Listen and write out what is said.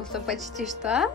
Почти что, а?